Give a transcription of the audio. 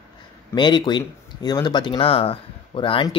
மேரி queen. இது வந்து பார்த்திங்கன்னா ஒரு ஆன்டி.